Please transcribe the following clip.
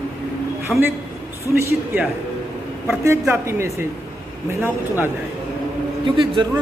हमने सुनिश्चित किया है प्रत्येक जाति में से महिलाओं को चुना जाए, क्योंकि जरूरत।